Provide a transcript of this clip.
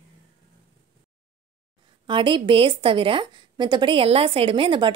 அடி பேஸ் தவிர மித்தபடி எல்லா சைடுமே இந்த பட்டர்.